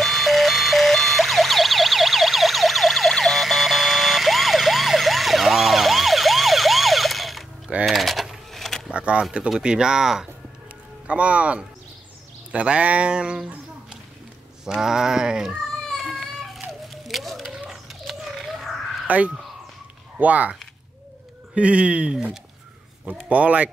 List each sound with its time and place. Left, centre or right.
0.0 s car alarm: centre
7.8 s a sound: centre
8.9 s a sound: right
9.6 s speech: centre
11.1 s speech: right
14.8 s speech: centre
16.3 s a sound: centre
19.0 s speech: right
21.5 s speech: right